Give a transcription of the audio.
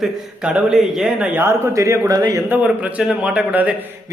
கடவுளே ஏன் நான் யாருக்கும் தெரியக்கூடாது, எந்த ஒரு பிரச்சனையும் மாட்டக்கூடாது.